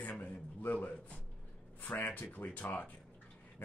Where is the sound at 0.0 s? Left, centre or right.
Left.